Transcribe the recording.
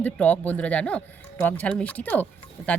কিন্তু টক বন্ধুরা জানো, টক ঝাল মিষ্টি তো তার।